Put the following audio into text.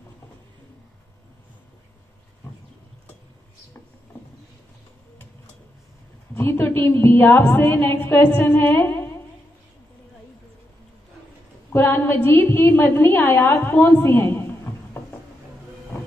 जी, तो team B आपसे next question है, कुरान मजीद की मदनी आयात कौन सी हैं?